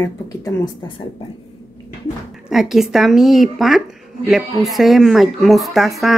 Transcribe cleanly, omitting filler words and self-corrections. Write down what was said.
Poquita mostaza al pan. Aquí está mi pan. Le puse mostaza.